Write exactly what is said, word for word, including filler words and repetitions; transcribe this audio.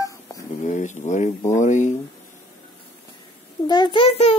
It's very boring.